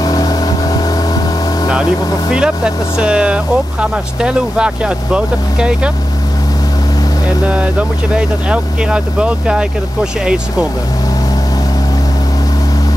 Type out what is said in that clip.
Nou, in ieder geval voor Philip, let eens op. Ga maar stellen hoe vaak je uit de boot hebt gekeken. En dan moet je weten dat elke keer uit de boot kijken, dat kost je 1 seconde.